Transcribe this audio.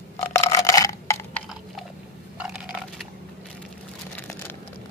(no speech)